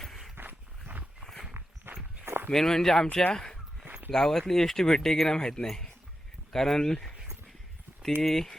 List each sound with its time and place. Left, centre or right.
0.3 s a sound: right
1.2 s walk: centre
1.5 s walk: right
2.2 s a sound: right
2.5 s speech: centre
3.3 s a sound: centre
4.1 s speech: centre
5.4 s speech: centre
8.2 s speech: centre